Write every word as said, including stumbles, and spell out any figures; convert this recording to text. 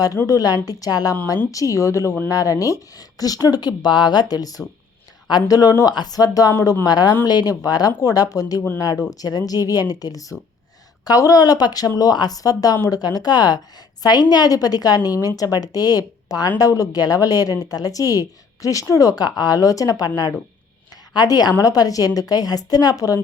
కర్ణుడు లాంటి చాలా మంచి యోధులు ఉన్నారని కృష్ణుడికి బాగా తెలుసు. అందులోనూ అశ్వత్థాముడు మరణం లేని వరం కూడా పొంది ఉన్నాడు, చిరంజీవి అని తెలుసు. కౌరవుల పక్షంలో అశ్వత్థాముడు కనుక సైన్యాధిపతిగా నియమించబడితే పాండవులు గెలవలేరని తలచి కృష్ణుడు ఒక ఆలోచన పన్నాడు. అది అమలుపరిచేందుకై హస్తినాపురం.